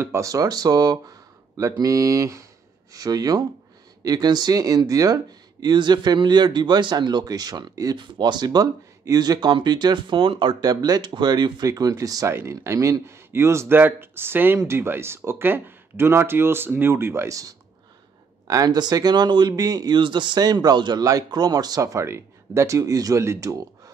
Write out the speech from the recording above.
Password. So let me show you. You can see in there, use a familiar device and location. If possible, use a computer, phone or tablet where you frequently sign in. I mean, use that same device, okay? Do not use new device. And the second one will be use the same browser like Chrome or Safari that you usually do.